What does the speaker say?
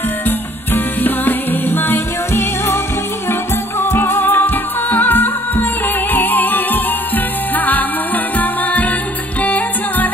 ไม่ไม่นิ้วนิ้วเกี่ยวแต่ของไม่ ผ้าม่วงผ้าไหมแม่ชอ